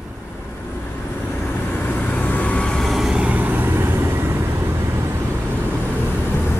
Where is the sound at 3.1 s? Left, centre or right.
Right.